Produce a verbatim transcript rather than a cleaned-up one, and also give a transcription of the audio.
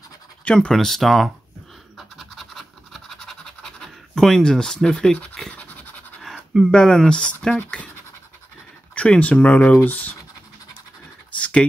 Jumper and a star. Coins and a snowflake. Bell and a stack. Tree and some Rolos. Skate.